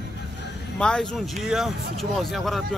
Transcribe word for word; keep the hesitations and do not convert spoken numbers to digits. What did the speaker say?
Mais um dia, futebolzinho agora da